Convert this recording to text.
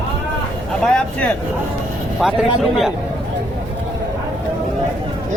આ ભાઈ આપશે. 35 રૂપિયા.